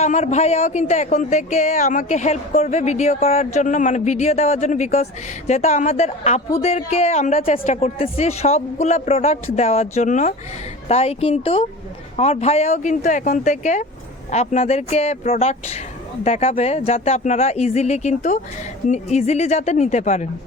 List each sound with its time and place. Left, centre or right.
0.0 s speech: left